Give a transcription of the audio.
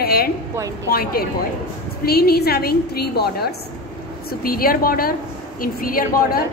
And pointed હોય. Spleen is having three borders: superior border, inferior border.